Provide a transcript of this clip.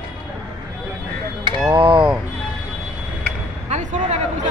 ও।